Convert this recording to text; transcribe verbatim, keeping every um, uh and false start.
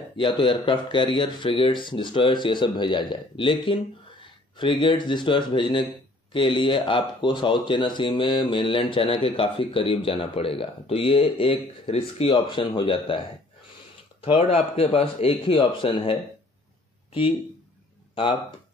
या तो aircraft carrier, frigates, destroyers ये सब भेजा जाए। लेकिन फ्रिगेट्स, डिस्ट्रॉयर्स भेजने के लिए आपको साउथ चाइना सी में मेनलैंड चाइना के काफ़ी करीब जाना पड़ेगा, तो ये एक रिस्की ऑप्शन हो जाता है। थर्ड, आपके पास एक ही ऑप्शन है कि आप।